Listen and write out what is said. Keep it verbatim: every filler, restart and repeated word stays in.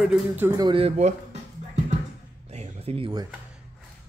Do you too, you know what it is, boy. Damn, I think you wet.